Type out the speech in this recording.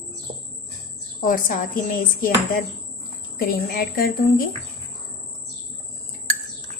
और साथ ही मैं इसके अंदर क्रीम ऐड कर दूंगी।